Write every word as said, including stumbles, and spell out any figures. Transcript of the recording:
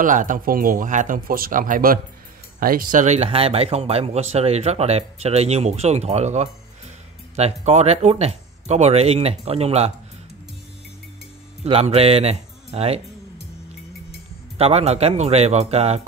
Là tăng phô nguồn, hai tăng phô âm hai bên. Đấy, series là hai bảy không bảy, một cái series rất là đẹp, series như một số điện thoại luôn các bác. Đây có red out này, có bờ in này, có nhung là làm rề này. Đấy. Các bác nào kém con rề vào.